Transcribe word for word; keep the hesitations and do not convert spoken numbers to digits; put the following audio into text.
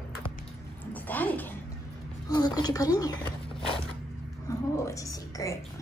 What's that again? Oh, look what you put in here. Oh, it's a secret.